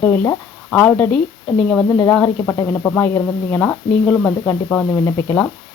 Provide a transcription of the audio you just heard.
இல்லை, ஆல்ரெடி நீங்கள் வந்து நிராகரிக்கப்பட்ட விண்ணப்பமாக இருந்திருந்தீங்கன்னா நீங்களும் வந்து கண்டிப்பாக வந்து விண்ணப்பிக்கலாம்.